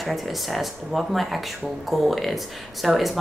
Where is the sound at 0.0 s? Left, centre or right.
Centre.